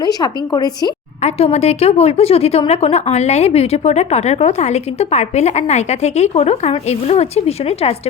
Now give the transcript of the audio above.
Shopping করেছি। আর তোমাদেরকেও বলবো, যদি তোমরা কোনো অনলাইনে beauty product order করো তাহলে কিন্তু পার্পেল আর নাইকা থেকেই করো, কারণ এগুলো হচ্ছে ভীষণই ট্রাস্টেবল।